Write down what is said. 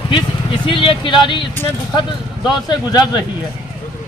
इसीलिए किरारी इतने दुखद दौर से गुजर रही है।